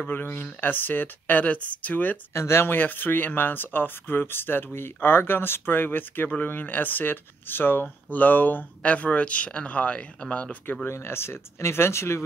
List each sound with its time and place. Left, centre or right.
0.1 s speech: left
2.3 s speech: left
2.8 s speech: left
10.9 s speech: left